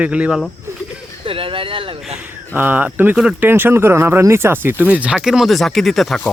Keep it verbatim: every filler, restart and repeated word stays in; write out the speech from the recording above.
গেলেই ভালো। আহ, তুমি কোনো টেনশন করো না, আমরা নিচে আছি, তুমি ঝাঁকির মধ্যে ঝাঁকি দিতে থাকো।